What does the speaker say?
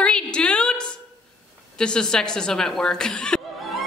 Three dudes? This is sexism at work.